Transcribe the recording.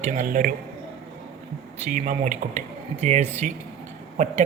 നല്ലൊരു ചീമ മോരിക്കുട്ടി, ജേഴ്സി ഒറ്റ.